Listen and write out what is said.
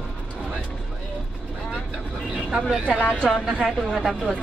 ไม่ได้จัดระเบียบ ตำรวจจราจรนะคะ ดูค่ะตำรวจ